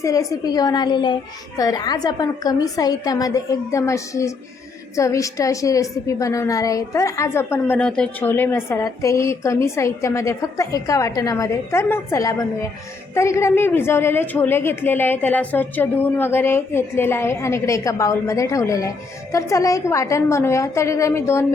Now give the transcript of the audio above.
Recipe घेऊन आलेले आहे. तर आज आपण कमी साहित्यामध्ये एकदम अशी चविष्ट अशी रेसिपी बनवणार आहे. तर आज आपण बनवतो छोले मसाला, तेही कमी साहित्यामध्ये, फक्त एका वाटणामध्ये. तर मग चला बनवूया. तर इकडे मी भिजवलेले छोले घेतलेले आहे, त्याला स्वच्छ धुवून वगैरे घेतलेलं आहे आणि इकडे एका बाउलमध्ये ठेवलेलं आहे. तर चला एक वाटण बनवूया. तर इकडे मी दोन